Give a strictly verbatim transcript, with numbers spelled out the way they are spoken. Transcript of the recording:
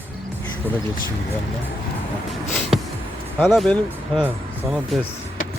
Şöyle geçeyim bir yandan. Hala benim ha sana bez.